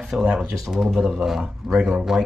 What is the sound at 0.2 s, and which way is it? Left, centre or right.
Speech, right.